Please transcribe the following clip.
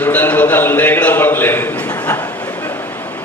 చూడడానికి పోతే వాళ్ళు ఎక్కడ పడతలేదు.